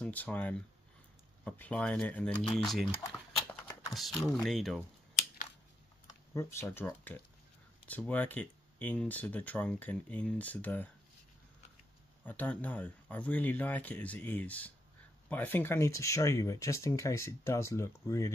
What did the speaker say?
Some time applying it and then using a small needle. Whoops, I dropped it. To work it into the trunk and into the, I don't know, I really like it as it is, but I think I need to show you it just in case it does look really